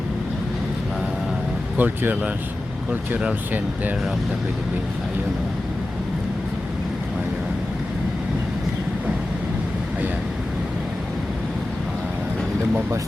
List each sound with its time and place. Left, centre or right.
1.8 s speech: right